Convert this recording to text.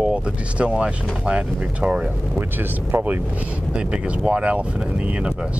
The desalination plant in Victoria, which is probably the biggest white elephant in the universe.